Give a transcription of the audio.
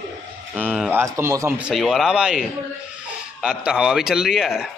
आज तो मौसम सही हो रहा भाई, आज तो हवा भी चल रही है।